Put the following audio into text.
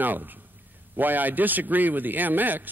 Why I disagree with the MX.